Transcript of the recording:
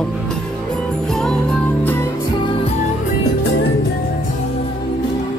เพราะว่าเธอไม่เหมือนเดิม